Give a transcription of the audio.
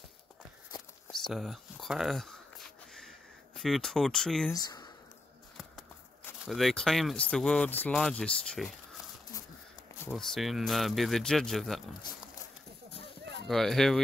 So quite a few tall trees, but they claim it's the world's largest tree. We'll soon be the judge of that one. Right, here we